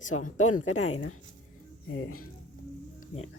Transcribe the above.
สองต้นก็ได้นะ เออ เนี่ย